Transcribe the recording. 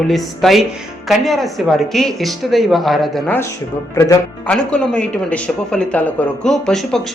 అనుకూలిస్తాయి. కన్యారాశి వారికి ఇష్టదైవ ఆరాధన శుభప్రదం. అనుకూలమైనటువంటి శుభ ఫలితాల కొరకు పశుపక్ష.